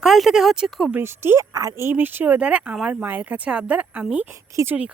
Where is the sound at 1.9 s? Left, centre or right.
Right.